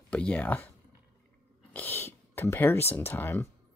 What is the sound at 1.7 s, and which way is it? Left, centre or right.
Speech, left.